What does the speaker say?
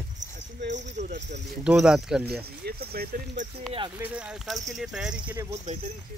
हाशिम भाई, वो भी दो दांत कर लिया। दो दांत कर लिया। ये सब बेहतरीन बच्चे, ये अगले साल के लिए तैयारी के लिए बहुत बेहतरीन चीज।